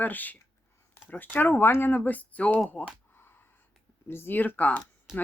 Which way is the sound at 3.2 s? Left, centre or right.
Left.